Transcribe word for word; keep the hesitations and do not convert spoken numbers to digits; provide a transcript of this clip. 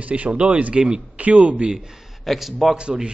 PlayStation dois, GameCube, Xbox original.